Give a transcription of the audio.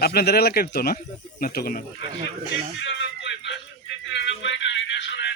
আপনাদের এলাকার তো না, নেত্রকোনা? নেত্রকোনা।